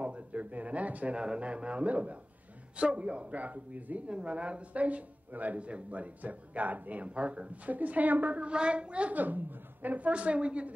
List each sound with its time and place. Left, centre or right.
0.0 s speech: right
1.1 s speech: right
4.1 s speech: right
8.5 s speech: right
9.1 s speech: right